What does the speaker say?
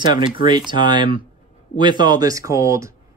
Having a great time with all this cold.